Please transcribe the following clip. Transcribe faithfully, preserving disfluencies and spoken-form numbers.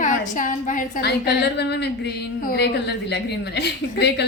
हा छान बाहेरचा look आहे. आणि कलर पण बघ ना, ग्रीन हो. ग्रे कलर दिला, ग्रीन मध्ये ग्रे.